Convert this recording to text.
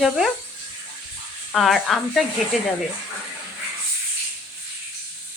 যাবে আর আমটা ঘেটে যাবে।